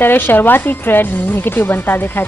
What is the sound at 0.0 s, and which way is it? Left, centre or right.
A woman's voice, left.